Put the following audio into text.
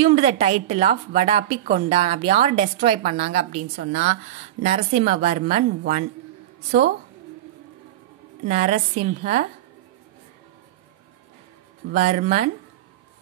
The title of Vatapi Kondan. அப்படி யார் destroy பண்ணாங்க அப்படின்னு சொன்னால் நரசிம்மவர்மன் 1. ஸோ நரசிம்ஹ வர்மன்.